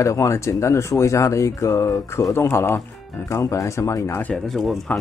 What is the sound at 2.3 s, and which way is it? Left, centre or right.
Speech, left.